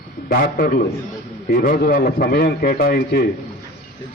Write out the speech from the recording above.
డాక్టర్లు ఈరోజు వాళ్ళ సమయం కేటాయించి.